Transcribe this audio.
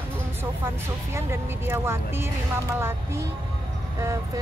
Sophan Sophiaan dan Widiawati Rima Melati.